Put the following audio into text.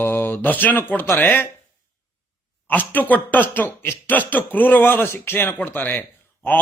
ದರ್ಶನ ಕೊಡ್ತಾರೆ. ಅಷ್ಟು ಕೊಟ್ಟಷ್ಟು ಎಷ್ಟಷ್ಟು ಕ್ರೂರವಾದ ಶಿಕ್ಷೆಯನ್ನು ಕೊಡ್ತಾರೆ. ಆ.